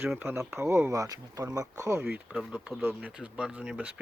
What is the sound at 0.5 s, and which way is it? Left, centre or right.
Speech, right.